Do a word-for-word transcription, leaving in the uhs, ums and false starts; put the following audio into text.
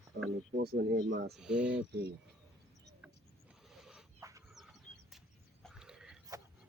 পানি পচন এই মাছ বেগ।